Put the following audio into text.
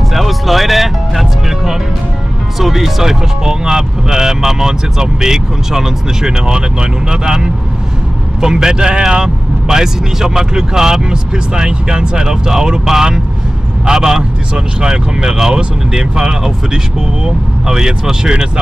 Servus Leute, herzlich willkommen. So wie ich es euch versprochen habe, machen wir uns jetzt auf den Weg und schauen uns eine schöne Hornet 900 an. Vom Wetter her weiß ich nicht, ob wir Glück haben. Es pisst eigentlich die ganze Zeit auf der Autobahn. Aber die Sonnenstrahlen kommen mir raus und in dem Fall auch für dich, Spovo. Aber jetzt was Schönes.